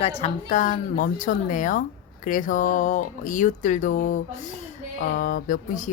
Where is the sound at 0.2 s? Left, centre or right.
Left.